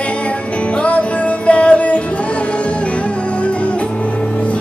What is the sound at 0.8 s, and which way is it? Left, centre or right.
Music, left.